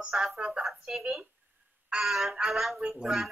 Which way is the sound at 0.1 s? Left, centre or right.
Centre.